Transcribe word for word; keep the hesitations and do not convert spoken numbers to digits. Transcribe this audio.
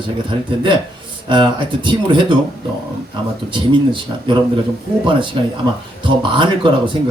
저희가 다닐 텐데 아, 하여튼 팀으로 해도 또 아마 또 재밌는 시간, 여러분들과 좀 호흡하는 시간이 아마 더 많을 거라고 생각.